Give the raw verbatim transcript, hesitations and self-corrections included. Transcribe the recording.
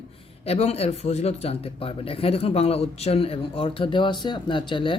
এবং এর ফজিলত জানতে পারবেন। এখানে দেখুন বাংলা উচ্চারণ এবং অর্থ দেওয়া আছে, আপনারা চাইলে।